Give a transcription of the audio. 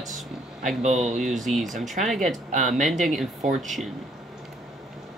I will use these. I'm trying to get Mending and Fortune.